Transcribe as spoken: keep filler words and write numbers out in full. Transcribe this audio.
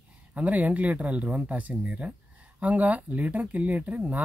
ಅಂದರೆ ಎಂಟು ಲೀಟ್ರ್ ಅಲ್ರಿ ಒಂದು ತಾಸಿನ ನೀರು. ಹಂಗೆ ಲೀಟ್ರ್ ಕಿಲೀಟ್ರಿ.